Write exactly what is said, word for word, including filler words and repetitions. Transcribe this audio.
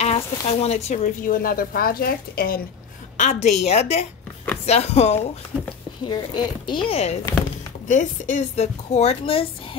Asked if I wanted to review another project, and I did. So here it is. This is the cordless.